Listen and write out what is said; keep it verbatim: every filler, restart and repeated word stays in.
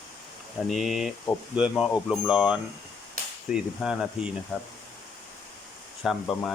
อันนี้อบด้วยหม้ออบลมร้อน สี่สิบห้า นาทีนะครับ ชำประมาณ